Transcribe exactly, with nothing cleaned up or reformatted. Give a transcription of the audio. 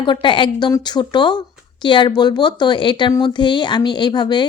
ঘরটা একদম ছোট, কি আর বলবো। তো এটার মধ্যেই আমি এইভাবে।